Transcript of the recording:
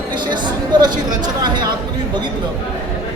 अतिशय सुंदर अशी रचना आहे. आतमध्ये मी बघितलं.